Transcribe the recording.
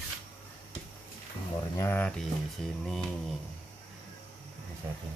Murnya di sini. Ini saya.